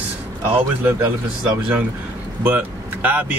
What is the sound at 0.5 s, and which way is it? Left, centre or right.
Speech, right.